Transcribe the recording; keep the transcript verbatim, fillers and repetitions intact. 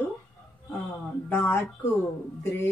Dark grey.